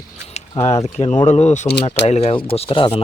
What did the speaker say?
ಅದಕ್ಕೆ ನೋಡಲು ಸುಮ್ಮನೆ ಟ್ರಯಲ್ಗೋಸ್ಕರ ಅದನ್ನು.